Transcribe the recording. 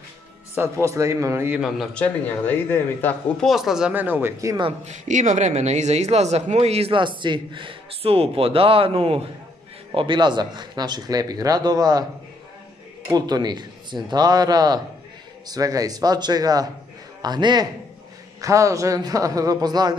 Sad posle imam na pčelinjak da idem i tako. Posla za mene uvek imam. Ima vremena i za izlazak. Moji izlasci su po danu, obilazak naših lepih gradova, kulturnih centara, svega i svačega, a ne, kažem, da poznam.